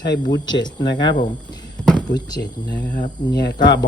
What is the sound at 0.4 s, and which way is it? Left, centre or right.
Speech, centre.